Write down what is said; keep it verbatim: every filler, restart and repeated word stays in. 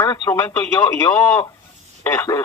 Instrumento yo, yo es,